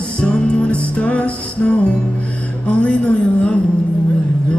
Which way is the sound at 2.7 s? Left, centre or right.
Left.